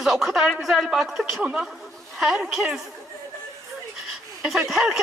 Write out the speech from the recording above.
O kadar güzel baktı ki ona. Herkes. Evet, herkes.